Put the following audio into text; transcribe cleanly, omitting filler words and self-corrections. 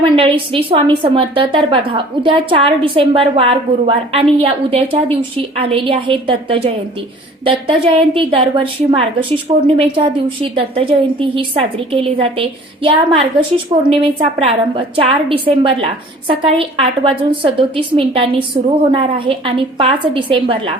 मंडळी, श्री स्वामी समर्थ. तर बघा, उद्या 4 डिसेंबर वार गुरुवार आणि या उद्याच्या दिवशी आलेली आहे दत्त जयंती. दत्त जयंती दरवर्षी मार्गशीर्ष पौर्णिमेच्या दिवशी दत्त जयंती ही साजरी केली जाते. या मार्गशीर्ष पौर्णिमेचा प्रारंभ 4 डिसेंबरला सकाळी 8 वाजून 37 मिनिटांनी सुरू होणार आहे आणि 5 डिसेंबरला.